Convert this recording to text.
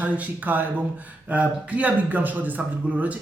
শারীরিক শিক্ষা এবং ক্রীড়া বিজ্ঞান সহ যে সাবজেক্টগুলো রয়েছে।